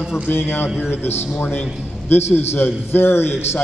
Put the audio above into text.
For being out here this morning. This is a very exciting.